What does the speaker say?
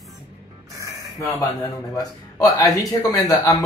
Não é uma banana, um negócio. Ó, a gente recomenda a